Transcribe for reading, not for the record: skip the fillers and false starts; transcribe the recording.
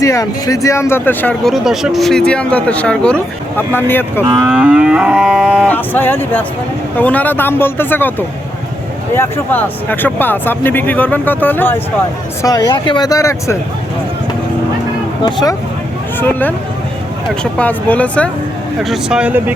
Friesian জাতের ষাঁড় গরু। দর্শক, ফ্রিজিয়ান জাতের ষাঁড় গরু। আপনার নিয়ত কত? তো ওনারা দাম বলতেছে কত? 105। 105। আপনি বিক্রি করবেন কত হলে? 6। 6। একেবারে দায় রাখছেন। দর্শক শুনলেন, 105 বলেছে, 106 হলে।